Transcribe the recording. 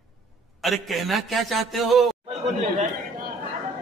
अरे कहना क्या चाहते हो?